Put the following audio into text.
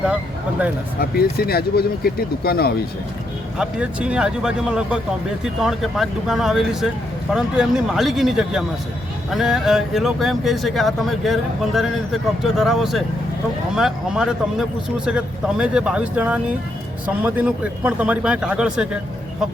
બંધાયેલા છે. આ પીએચસીની આજુબાજુમાં કેટલી દુકાનો આવી છે? આ પીએચસીની આજુબાજુમાં લગભગ 2થી 3 કે 5 દુકાનો આવેલી છે, પરંતુ એમની માલિકીની જગ્યામાં છે. અને એ લોકો એમ કહે છે કે આ તમે ગેરબંધારણીય રીતે કબજો ધરાવો છે. તો અમારે તમને પૂછવું છે કે તમે જે 22 જણાની સંમતિનું એક પણ તમારી પાસે કાગળ છે કે? ફક્ત